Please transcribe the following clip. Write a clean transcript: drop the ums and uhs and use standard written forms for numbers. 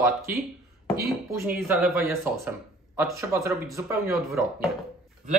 Sałatki i później zalewa je sosem. A trzeba zrobić zupełnie odwrotnie.